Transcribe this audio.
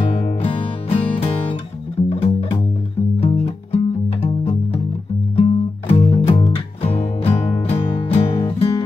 (no speech)